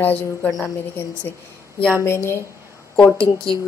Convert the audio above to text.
ज़रूर करना मेरे कहने से। या मैंने कोटिंग की हुई।